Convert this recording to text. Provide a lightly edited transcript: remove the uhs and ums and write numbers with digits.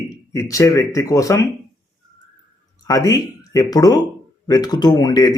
ఇచ్చే వ్యక్తి కోసం అది ఎప్పుడూ వెతుకుతూ ఉండేది.